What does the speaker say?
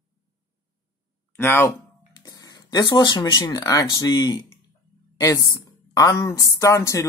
Now, this washing machine actually is, I'm starting to